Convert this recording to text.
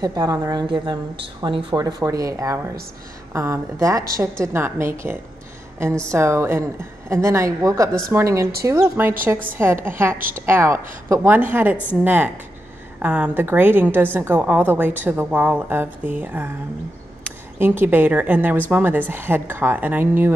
Pip out on their own, give them 24 to 48 hours. That chick did not make it. And so, and then I woke up this morning and two of my chicks had hatched out, but one had its neck. The grating doesn't go all the way to the wall of the incubator, and there was one with his head caught, and I knew